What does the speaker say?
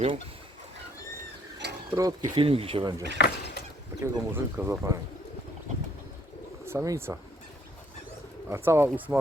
Krótki filmik dzisiaj będzie. Takiego murzynka złapałem. Samica. A cała.